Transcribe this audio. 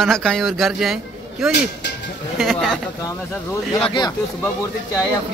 खाना खाएं और घर जाएं। क्यों जी? वो आपका काम है सर, रोज ये आप बोलते हो, सुबह बोलते चाय अपनी।